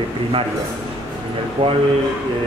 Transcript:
Primaria, en el cual